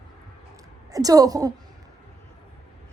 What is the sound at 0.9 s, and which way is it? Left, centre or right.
Speech, centre.